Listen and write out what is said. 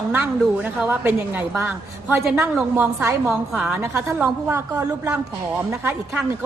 นั่งดูนะคะว่าเป็นยังไงบ้าง พอจะนั่งลงมองซ้ายมองขวานะคะท่านรองผู้ว่าก็รูปร่างผอมนะคะ อีกข้างหนึ่งก็